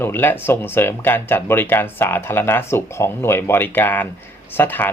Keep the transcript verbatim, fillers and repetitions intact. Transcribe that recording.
นุนและส่งเสริมการจัดบริการสาธารณสุขของหน่วยบริการ สถาน